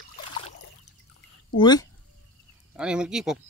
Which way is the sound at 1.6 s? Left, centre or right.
Centre.